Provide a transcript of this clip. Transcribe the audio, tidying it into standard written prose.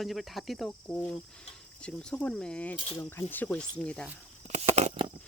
전잎을 다 뜯었고 지금 소금에 지금 감추고 있습니다.